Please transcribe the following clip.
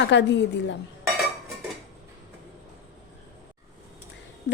ঢাকা দিয়ে দিলাম।